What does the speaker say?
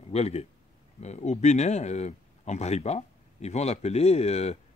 Welge. Au Bénin, en Bariba, ils vont l'appeler.